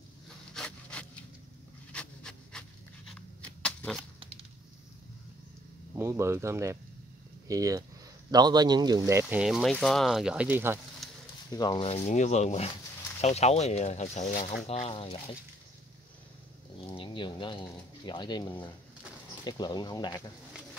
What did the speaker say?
Đó. Muối bự cam đẹp. Thì đối với những vườn đẹp thì em mới có gửi đi thôi, chứ còn những cái vườn mà xấu xấu thì thật sự là không có gửi. Những vườn đó thì gửi đi mình chất lượng không đạt.